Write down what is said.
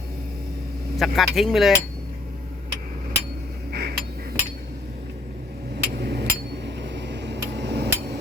สกัดทิ้งไปเลย